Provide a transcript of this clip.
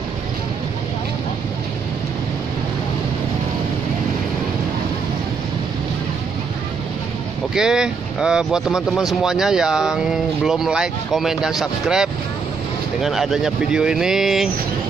Oke, buat teman-teman semuanya yang belum like, komen, dan subscribe, dengan adanya video ini.